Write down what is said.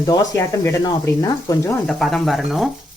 தோசையாட்டம் விடணும் அப்படின்னா கொஞ்சம் அந்த பதம் வரணும்.